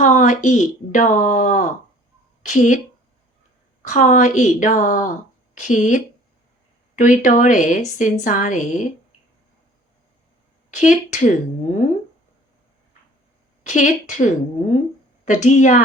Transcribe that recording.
ออีดอ คิด คออีดอ คิด တွေးတောတယ်စဉ်းစားတယ် คิดถึง คิดถึง သတိရ။